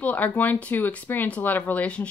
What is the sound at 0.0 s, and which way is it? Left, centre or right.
Speech, left.